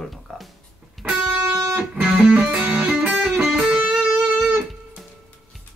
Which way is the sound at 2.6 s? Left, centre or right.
Right.